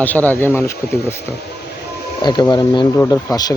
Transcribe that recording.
আসার আগে মানুষ ক্ষতিগ্রস্ত, একেবারে মেন রোডের পাশে।